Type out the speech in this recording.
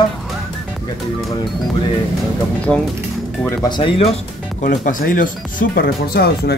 Fíjate, viene con el cubre, con el capuchón, cubre pasahilos, con los pasahilos súper reforzados, una